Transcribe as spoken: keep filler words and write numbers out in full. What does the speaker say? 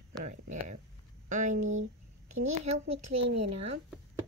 Right now, I need, can you help me clean it up?